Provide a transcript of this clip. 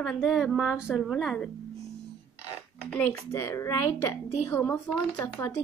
வந்து மாவு சொல்வோம்ல அது. Next, write the homophones for the